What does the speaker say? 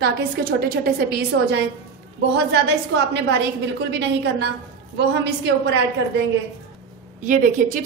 ताकि इसके छोटे छोटे से पीस हो जाएं। बहुत ज़्यादा इसको आपने बारीक बिल्कुल भी नहीं करना, वो हम इसके ऊपर ऐड कर देंगे। ये देखिए चिप्स।